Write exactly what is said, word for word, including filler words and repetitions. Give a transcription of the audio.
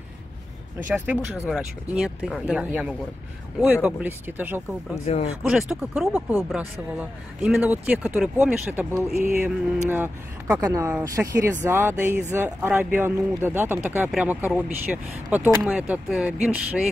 Ну, сейчас ты будешь разворачивать? Нет, ты. давай. А, я, я могу. Ой, как блестит, а жалко выбрасывать. Да. Боже, я столько коробок выбрасывала. Именно вот тех, которые, помнишь, это был и, как она, Шахерезада из Арабия Нуда, да, там такая прямо коробище. Потом этот Биншейх.